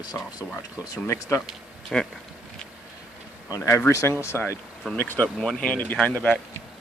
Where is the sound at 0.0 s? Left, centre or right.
Left.